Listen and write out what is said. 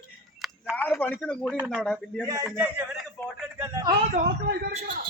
ഞാൻ പണിക്കുന്ന കൂടി ഇരുന്നവിടെ. ആ, നോക്കണം, ഇതെടുക്കണം.